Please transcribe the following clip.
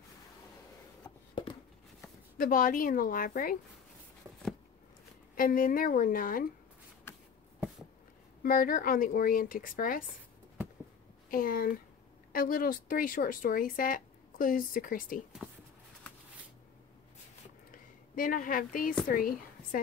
The Body in the Library, And Then There Were None, Murder on the Orient Express, and a little three short story set, Clues to Christie. Then I have these three sets.